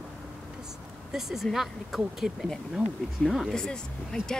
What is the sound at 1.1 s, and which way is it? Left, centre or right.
Speech, centre.